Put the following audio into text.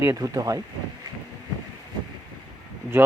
দিয়ে ধুতে হয়। জল।